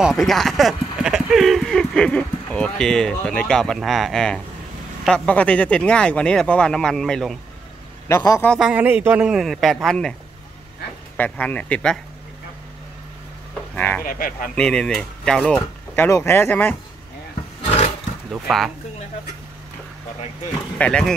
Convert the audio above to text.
อบอีกอะ โอเคตัวนี้9,500ถ้าปกติจะติดง่ายกว่านี้แหละเพราะว่าน้ำมันไม่ลง เดี๋ยวขอฟังอันนี้อีกตัวหนึ่ง8,000เนี่ย8,000เนี่ยติดปะ ตัวไหน8,000 นี่เจ้าโลกเจ้าโลกแท้ใช่ไหม ดูฝา ครึ่งนะครับ 8 แรงครึ่ง.